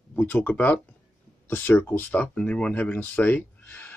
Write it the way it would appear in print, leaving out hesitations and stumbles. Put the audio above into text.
We talk about the circle stuff and everyone having a say.